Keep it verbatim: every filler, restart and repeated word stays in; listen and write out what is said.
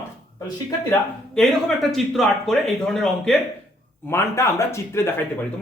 তাহলে শিক্ষার্থীরা, এইরকম একটা চিত্র আর্ট করে এই ধরনের অঙ্কের মানটা আমরা চিত্রে দেখাইতে পারি।